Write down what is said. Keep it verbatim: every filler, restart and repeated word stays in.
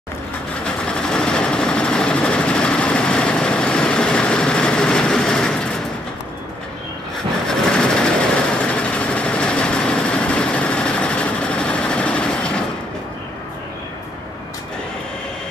(no speech)